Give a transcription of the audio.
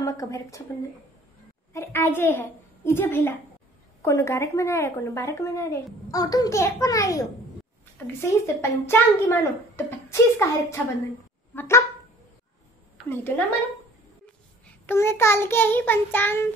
अम्मा कब है रक्षाबंधन? अरे आज है, इजे भैला कोनो 11 मना रहे, कोनो 12 मना रहे। और तुम 13 मना रही हो। अगर सही से पंचांग की मानो तो 25 का है रक्षाबंधन। मतलब? नहीं तो ना मानो। तुमने कल के ही पंचांग।